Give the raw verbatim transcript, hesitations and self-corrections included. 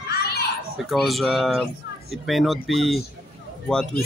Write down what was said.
Because uh, it may not be what we